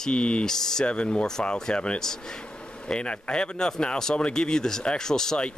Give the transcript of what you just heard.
27 more file cabinets. And I have enough now, so I'm going to give you this actual site.